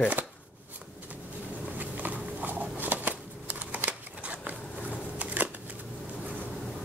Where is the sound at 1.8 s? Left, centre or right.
Right.